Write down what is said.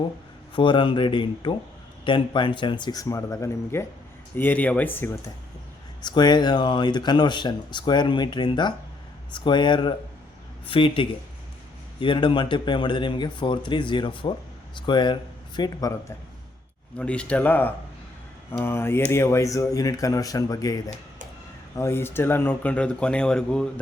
400 into 10.76 ಮಾಡಿದಾಗ ನಿಮಗೆ area wise ಸಿಗುತ್ತೆ. ಸ್ಕ್ವೇರ್ ಇದು ಕನ್ವರ್ಷನ್ ಸ್ಕ್ವೇರ್ ಮೀಟ್ರಿಂದ ಸ್ಕ್ವೇರ್ ಫೀಟಿಗೆ ಇವೆರಡು ಮಲ್ಟಿಪ್ಲೈ ಮಾಡಿದರೆ ನಿಮಗೆ 4304 square feet ಬರುತ್ತೆ. ನೋಡಿ, ಇಷ್ಟೆಲ್ಲ area wise unit conversion ಬಗ್ಗೆ ಇದೆ. ಇಷ್ಟೆಲ್ಲ ನೋಡ್ಕೊಂಡಿರೋದು ಕೊನೆಯವರೆಗೂ.